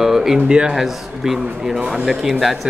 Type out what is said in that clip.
India has been, unlucky in that sense.